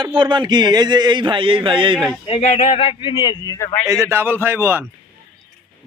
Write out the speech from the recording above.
প্রমাণ কি? এই যে এই ভাই, এই ভাই, এই ভাই, এই গাড়িটা রাত্রে নিয়েছি। এই যে 551।